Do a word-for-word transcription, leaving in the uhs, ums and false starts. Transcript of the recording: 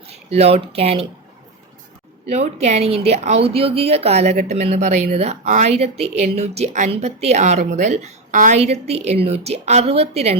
Lord Canning. Lord കാനിങ്ങിന്റെ ഔദ്യോഗിക കാലഘട്ടം എന്ന് പറയുന്നത് ആയിരത്തി എണ്ണൂറ്റി അൻപത്തി ആറ് മുതൽ ആയിരത്തി എണ്ണൂറ്റി അറുപത്തി രണ്ട്.